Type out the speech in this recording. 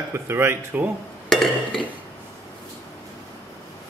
With the right tool.